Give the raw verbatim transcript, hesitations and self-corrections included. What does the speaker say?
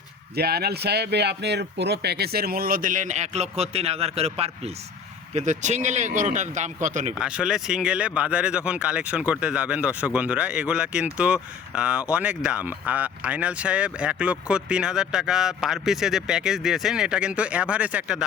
যে আইনাল সাহেব, আপনার পুরো প্যাকেজের মূল্য দিলেন এক লক্ষ তিন হাজার করে পার পিস, কিন্তু সিঙ্গেলে গরুটার দাম কত নেবে? আসলে সিঙ্গেলে বাজারে যখন কালেকশন করতে যাবেন দর্শক বন্ধুরা, এগুলা কিন্তু অনেক দাম। আইনাল সাহেব এক লক্ষ তিন হাজার টাকা পার পিসে যে প্যাকেজ দিয়েছেন, এটা কিন্তু অ্যাভারেজ একটা দাম।